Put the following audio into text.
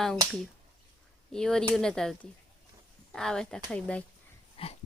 ઊભી એ ઓરિયું નથી આવતી, આવે તો ખાઈ બાઈ.